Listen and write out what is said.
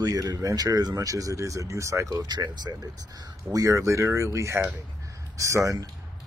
An adventure as much as it is a new cycle of transcendence. We are literally having sun,